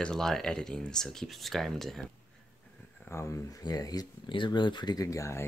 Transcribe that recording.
Does a lot of editing, so keep subscribing to him. Yeah, he's a really pretty good guy.